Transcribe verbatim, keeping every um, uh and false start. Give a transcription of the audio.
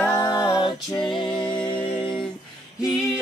Change. He